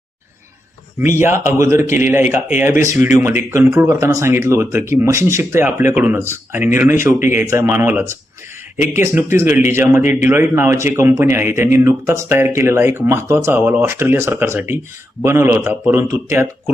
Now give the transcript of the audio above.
मी या अगोदर केलेल्या एका AI base व्हिडिओमध्ये कन्क्लूड करताना सांगितलं होतं की मशीन शिकतंय आपल्याकडूनच आणि निर्णय शेवटी घ्यायचा आहे मानवालाच. एक केस नुकतीच घडली, ज्यामध्ये डिलॉईट नावाची एक कंपनी आहे, त्यांनी नुकताच तयार केलेला एक महत्त्वाचा अहवाल ऑस्ट्रेलिया सरकारसाठी बनवला होता, परंतु त्यात.